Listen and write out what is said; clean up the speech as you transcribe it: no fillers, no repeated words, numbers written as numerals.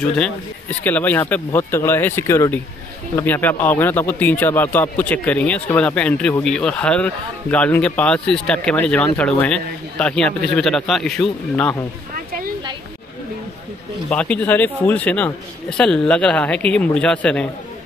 मौजूद हैं। इसके अलावा यहाँ पे बहुत तगड़ा है सिक्योरिटी, मतलब यहाँ पे आप आओगे ना तो आपको 3-4 बार तो आपको चेक करेंगे, उसके बाद यहाँ पे एंट्री होगी। और हर गार्डन के पास इस टाइप के हमारे जवान खड़े हुए हैं ताकि यहाँ पे किसी भी तरह का इशू ना हो। बाकी जो सारे फूल्स हैं ना, ऐसा लग रहा है कि ये मुरझा से रहे हैं।